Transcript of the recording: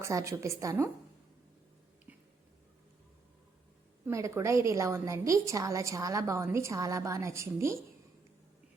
ఒకసారి చూపిస్తాను. మెడ కూడా ఇది ఇలా ఉందండి. చాలా చాలా బాగుంది, చాలా బాగా నచ్చింది.